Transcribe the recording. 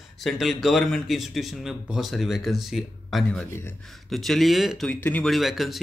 Central government के institution में बहुत सारी वैकेंसी आने वाली है। तो चलिए, तो इतनी बड़ी वैकेंसी।